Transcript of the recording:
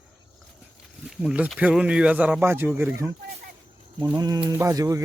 म्हटलं फिरून येऊया जरा भाजी वगैरे घेऊन, म्हणून भाजी वगैरे.